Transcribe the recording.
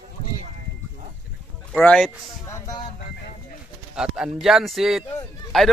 Right. At andyan si Idol.